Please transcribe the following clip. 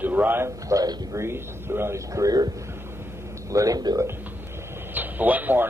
Derived by degrees throughout his career. Let him do it. One more.